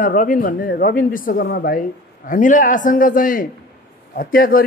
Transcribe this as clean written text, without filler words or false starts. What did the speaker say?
रबिन भन्ने रबिन विश्वकर्मा भाइ, हामीलाई आशंका चाहिँ हत्या गरी।